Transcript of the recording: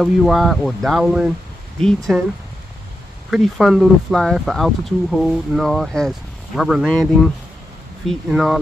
or Dowellin D10. Pretty fun little flyer for altitude hold and all. Has rubber landing feet and all.